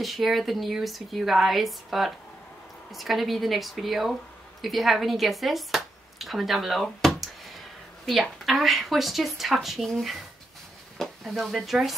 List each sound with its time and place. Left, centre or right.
0.0 s speech: centre
11.0 s stir: centre
11.6 s speech: centre